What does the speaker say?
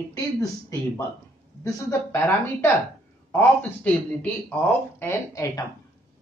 It is stable. This is the parameter of stability of an atom.